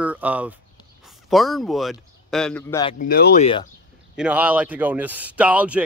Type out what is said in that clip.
Of Fernwood and Magnolia. You know how I like to go nostalgic.